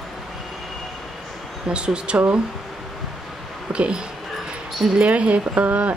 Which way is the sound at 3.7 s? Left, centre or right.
Right.